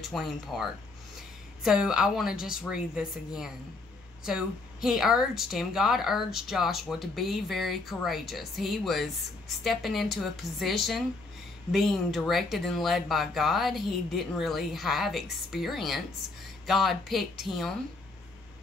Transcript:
Between part. So I want to just read this again. So he urged him, God urged Joshua to be very courageous. He was stepping into a position, being directed and led by God. He didn't really have experience. God picked him.